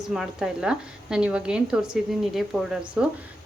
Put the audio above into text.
ಮಾಡ್ತಾಯಿಲ್ಲ. ನಾನು ಇವಾಗ ಏನು ತೋರಿಸಿದ್ದೀನಿ ಇದೇ ಪೌಡರ್ಸು.